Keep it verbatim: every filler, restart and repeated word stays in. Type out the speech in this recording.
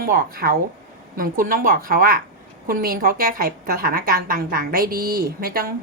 บอกเขา เหมือนคุณต้องบอกเขาอะคุณมีนเขาแก้ไขสถานการณ์ต่างๆ ได้ดี ไม่ต้อง